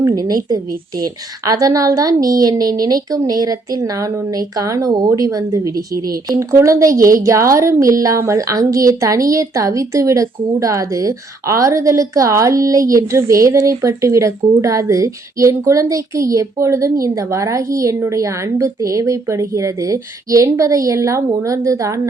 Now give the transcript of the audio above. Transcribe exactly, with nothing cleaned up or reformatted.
நினைத்து விட்டேன். அதனால்தான் நீ என்னை நினைக்கும் நேரத்தில் நான் உன்னை காண ஓடி வந்து விடுகிறேன். என் குழந்தையே, யாரும் இல்லாமல் அங்கே தனியே தவித்துவிடக் கூடாது. ஆறுதலுக்கு ஆளில்லை என்று வேதனைப்பட்டு விடக்கூடாது. என் குழந்தைக்கு எப்பொழுதும் இந்த வராகி என்னுடைய அன்பு தேவைப்படுகிறது என்பதையெல்லாம் உணர்ந்துதான்.